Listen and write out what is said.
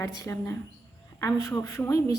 পারছিলাম না। আমি সব সময়।